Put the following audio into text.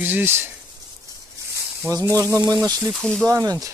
Здесь, возможно, мы нашли фундамент.